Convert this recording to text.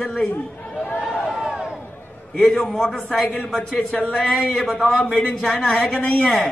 चल रही? ये जो मोटरसाइकिल बच्चे चल रहे हैं, ये बताओ मेड इन चाइना है कि नहीं है?